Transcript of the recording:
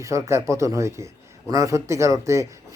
সরকার পতন হয়েছে। ওনারা সত্যিকার অর্থে।